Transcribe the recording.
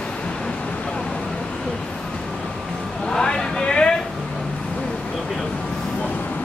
来，里面。